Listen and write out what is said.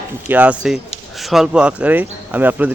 কী কী আছে স্বল্প আকারে আমি আপনাদের।